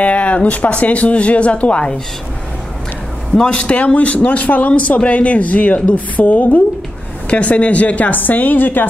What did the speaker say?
Nos pacientes dos dias atuais. Nós falamos sobre a energia do fogo, que é essa energia que acende, que